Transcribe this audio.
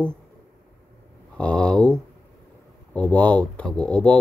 How about 하고 about.